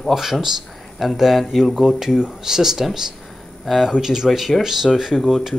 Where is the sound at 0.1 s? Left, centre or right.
Centre.